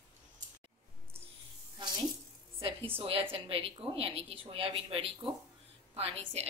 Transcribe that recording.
हमने सभी सोया चनबड़ी को यानी कि सोयाबीन बड़ी को पानी से